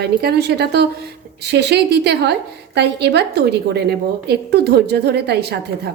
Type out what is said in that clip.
হয়নি, কেন সেটা তো শেষেই দিতে হয়। তাই এবার তৈরি করে নেব, একটু ধৈর্য ধরে তাই সাথে থাক।